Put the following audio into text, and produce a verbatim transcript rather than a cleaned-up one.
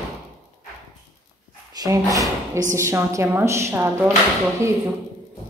Gente, esse chão aqui é manchado, olha que horrível.